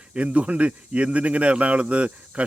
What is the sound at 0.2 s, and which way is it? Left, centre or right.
Speech, right.